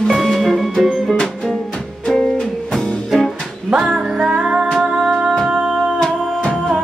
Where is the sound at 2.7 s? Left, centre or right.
Centre.